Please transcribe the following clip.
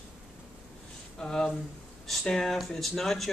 Staff, it's not